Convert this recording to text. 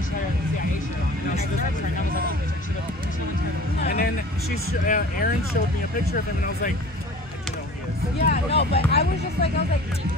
She had a CIA shirt on, and then I started and I was like, oh, bitch, I should have went to her. And then Erin showed me a picture of him, and I was like, I do know who he is. Yeah, no, but I was just like,